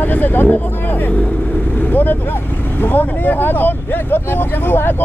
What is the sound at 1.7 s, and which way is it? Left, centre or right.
Vehicle, left.